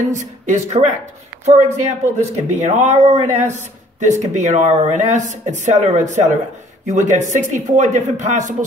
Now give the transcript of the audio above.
Is correct. For example, this can be an R or an S, this can be an R or an S, etc., etc. You would get 64 different possible